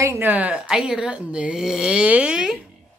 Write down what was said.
Geen eieren. Nee.